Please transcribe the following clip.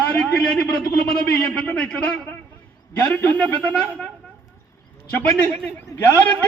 Guarantee లేని బ్రతుకులు మనవి. ఏం పెద్దనా ఇక్కడ గ్యారెంటీ ఉందా పెద్దనా? చెప్పండి. గ్యారెంటీ.